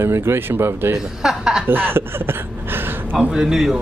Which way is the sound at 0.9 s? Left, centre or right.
Centre.